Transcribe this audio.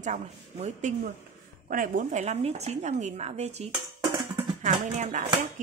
Trong này mới tinh luôn. Con này 4,5 lít 900.000 mã V9. Hàng bên em đã test.